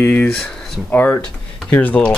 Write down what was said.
Some art. Here's the little